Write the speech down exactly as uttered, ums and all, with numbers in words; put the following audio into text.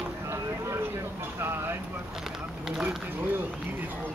Nein, das stimmt nicht. Nein, Wolfgang, wir haben eine Freundin, die ist.